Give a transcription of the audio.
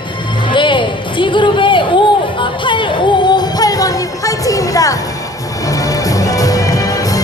네, D그룹의 8558번님 화이팅입니다.